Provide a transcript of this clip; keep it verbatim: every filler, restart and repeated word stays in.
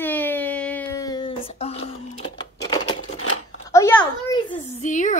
Is um. Oh yeah. Calories is zero.